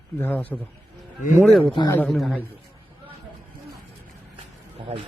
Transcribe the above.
দেখা আছে তো। মরে যাবে কোনো লাগলে।